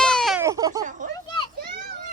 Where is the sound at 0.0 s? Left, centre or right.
Centre.